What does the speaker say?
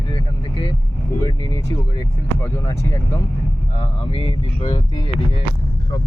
এখান থেকে উবের নিয়ে নিয়েছি, উবের এক্সেল, ছজন আছি একদম। আমি, দিব্যজ্যোতি, এদিকে সব।